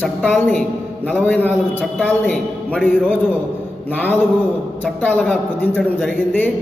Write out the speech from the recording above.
చట్టాల్ని 44 చట్టాల్ని మరి ఈరోజు 4 చట్టాలుగా కుదించడం జరిగింది.